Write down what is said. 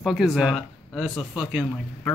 Fuck is that? That's a fucking like.